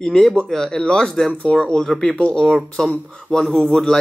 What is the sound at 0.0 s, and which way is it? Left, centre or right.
Speech, centre.